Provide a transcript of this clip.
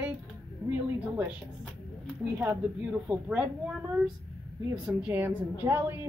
Really delicious. We have the beautiful bread warmers. We have some jams and jellies.